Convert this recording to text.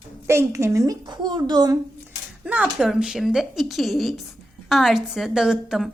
Denklemimi kurdum. Ne yapıyorum şimdi? 2x artı dağıttım.